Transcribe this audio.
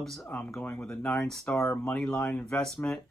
I'm going with a 9-star money line investment.